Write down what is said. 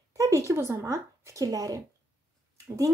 Təbii ki, bu zaman fikirləri.